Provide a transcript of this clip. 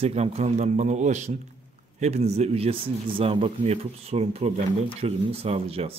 Instagram kanalından bana ulaşın. Hepinize ücretsiz yıldızname bakımı yapıp sorun problemlerin çözümünü sağlayacağız.